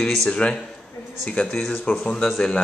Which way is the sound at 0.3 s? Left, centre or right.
Centre.